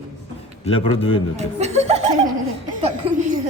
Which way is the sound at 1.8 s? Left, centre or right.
Centre.